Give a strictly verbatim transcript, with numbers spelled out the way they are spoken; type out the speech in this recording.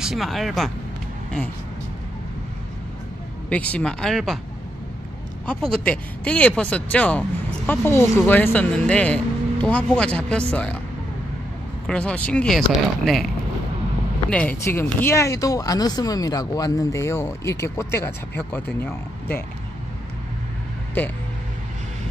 맥시마 알바. 네. 맥시마 알바. 화포 그때 되게 예뻤었죠? 화포 그거 했었는데 또 화포가 잡혔어요. 그래서 신기해서요. 네. 네, 지금 이 아이도 아노스뮴이라고 왔는데요. 이렇게 꽃대가 잡혔거든요. 네. 네.